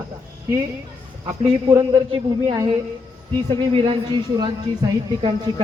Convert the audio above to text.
की आपली ही पुरंदरची भूमी आहे, ती सगळी वीरांची, शूरांची, साहित्यिकांची.